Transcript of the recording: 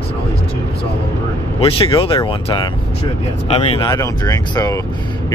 And all these tubes all over. We should go there one time. Should, yeah. I mean, cool. I don't drink, so.